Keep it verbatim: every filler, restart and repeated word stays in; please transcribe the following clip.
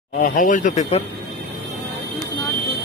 How was the paper? It was not good.